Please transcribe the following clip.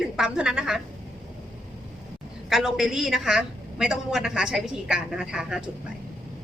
หนึ่งปั๊มเท่านั้นนะคะ การลง daily นะคะ ไม่ต้องนวดนะคะ ใช้วิธีการนะคะทา5จุดไป